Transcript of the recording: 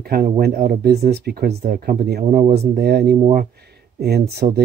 Kind of went out of business because the company owner wasn't there anymore. And so they